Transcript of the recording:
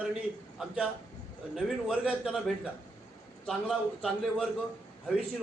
आणि आमच्या नवीन वर्ग आहेत त्यांना भेट द्या. चांगले वर्ग, हवेशीर.